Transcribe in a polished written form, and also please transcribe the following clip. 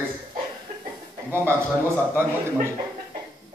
Ils vont m'asseoir, ils vont s'attendre, ils vont te manger.